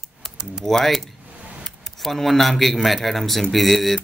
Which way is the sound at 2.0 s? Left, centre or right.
Centre.